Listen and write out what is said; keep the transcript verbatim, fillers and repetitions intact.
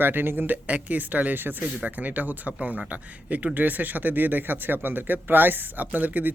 প্যাটার্নই কিন্তু একই স্টাইলে এসেছে। এই যে দেখেন, এটা হচ্ছে আপনার ওড়নাটা। একটু ড্রেসের সাথে দিয়ে দেখাচ্ছি আপনাদেরকে। প্রাইস আপনাদেরকে।